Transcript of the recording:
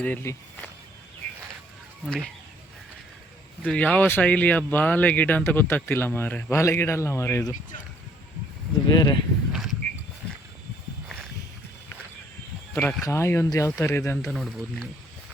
ಇಲ್ಲಿ ನೋಡಿ, ಇದು ಯಾವ ಶೈಲಿಯ ಬಾಳೆ ಗಿಡ ಅಂತ ಗೊತ್ತಾಗ್ತಿಲ್ಲ ಮಾರೆ. ಬಾಳೆ ಗಿಡ ಅಲ್ಲ ಮಾರೆ ಇದು, ಇದು ಬೇರೆ ಥರ. ಕಾಯಿ ಒಂದು ಯಾವ ಥರ ಇದೆ ಅಂತ ನೋಡ್ಬೋದು ನೀವು.